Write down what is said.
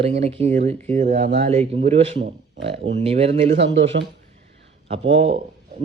ഇങ്ങനെ കീറുക എന്ന് ആലോചിക്കുമ്പോൾ ഒരു വിഷമം. ഉണ്ണി വരുന്നതിൽ സന്തോഷം. അപ്പോൾ.